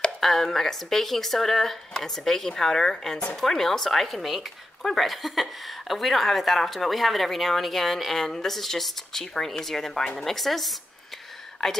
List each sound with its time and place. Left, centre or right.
0.2 s speech: centre